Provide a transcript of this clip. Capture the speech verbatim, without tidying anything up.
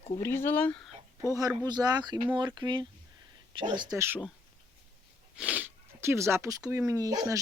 Врізала по гарбузах і моркві через те, що ті в запускові, мені їх на.